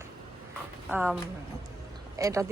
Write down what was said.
এটা।